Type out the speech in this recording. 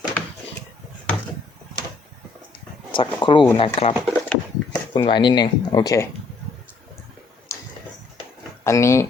สักครู่นะครับ คุณไหวนิดนึง โอเค อันนี้